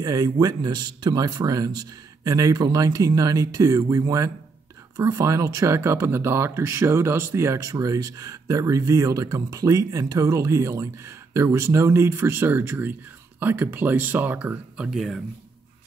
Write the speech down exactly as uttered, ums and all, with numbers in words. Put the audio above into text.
A witness to my friends. In April nineteen ninety-two, we went for a final checkup, and the doctor showed us the x-rays that revealed a complete and total healing. There was no need for surgery. I could play soccer again.